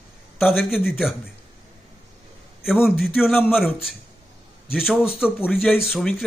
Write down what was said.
তাদেরকে দিতে হবে। এবং দ্বিতীয় নাম্বার হচ্ছে যে সমস্ত পরিযায়ী শ্রমিকরা।